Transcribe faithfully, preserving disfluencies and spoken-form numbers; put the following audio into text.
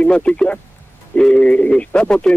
Climática eh, está potenciando.